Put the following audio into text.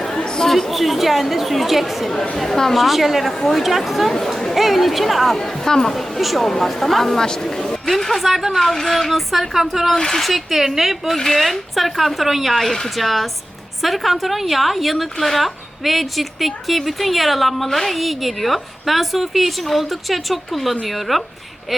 Süt süzeceğinde süzeceksin. Tamam. Şişelere koyacaksın. Evin içine al. Tamam. Bir şey olmaz, tamam. Anlaştık. Dün pazardan aldığımız sarı kantaron çiçeklerini bugün sarı kantaron yağı yapacağız. Sarı kantaron yağı yanıklara ve ciltteki bütün yaralanmalara iyi geliyor. Ben Sofi için oldukça çok kullanıyorum.